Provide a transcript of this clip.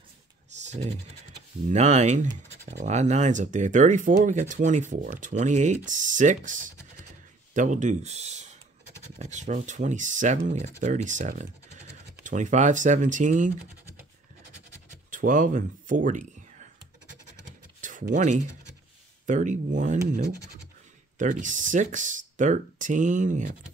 Let's see. 9. Got a lot of nines up there. 34, we got 24. 28, 6. Double deuce. Next row, 27, we have 37. 25, 17. 12 and 40. 20, 31, nope. 36, 13, we have